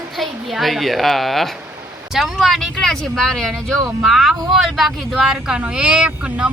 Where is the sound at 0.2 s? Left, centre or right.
Centre.